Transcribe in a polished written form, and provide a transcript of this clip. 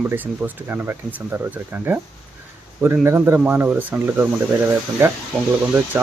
Competition போஸ்ட்டுக்கான vacancy வந்து அறிவிச்சிருக்காங்க. ஒரு நிரந்தரமான ஒரு சென்ட்ரல் கவர்மெண்ட் வேலை வாய்ப்புங்க. உங்களுக்கு வந்து.